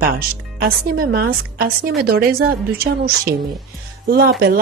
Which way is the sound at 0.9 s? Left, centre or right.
Right.